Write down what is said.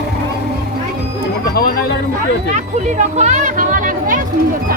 হাওয়া নাই লাগলে মুশকিল আছে। খুলি রাখো, হাওয়া লাগবে সুন্দর।